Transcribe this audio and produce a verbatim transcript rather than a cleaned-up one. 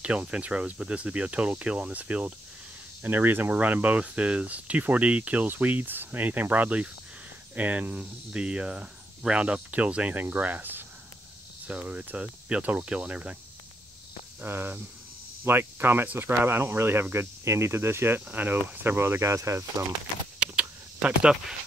Killing fence rows, but this would be a total kill on this field. And the reason we're running both is two four D kills weeds, anything broadleaf, and the uh, Roundup kills anything grass. So it's a be a total kill on everything. Uh, like, comment, subscribe. I don't really have a good ending to this yet. I know several other guys have some type stuff.